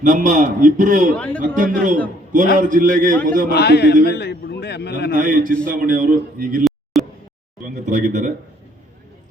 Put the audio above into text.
ನಮ್ಮ ಇಬ್ರು ಅಕ್ಕಂದ್ರು ಕೋಲಾರ ಜಿಲ್ಲೆಗೆ ಮದುವೆ ಮಾಡಿಕೊಟ್ಟಿದ್ದೀವಿ. ನಮ್ಮ ತಾಯಿ ಚಿಂತಾಮಣಿ ಅವರು ಈಗಿಲ್ಲ, ದಿವಂಗತರಾಗಿದ್ದಾರೆ.